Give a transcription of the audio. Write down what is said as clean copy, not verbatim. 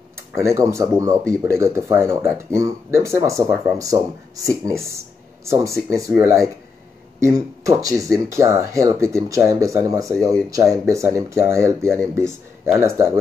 When they come to boom now, people, they get to find out that him, them say must suffer from some sickness. Some sickness where like him touches, him can't help it, him trying best and him say, yo, him trying best and him can't help it and him this. You understand?